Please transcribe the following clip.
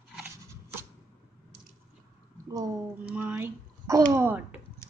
Oh my God.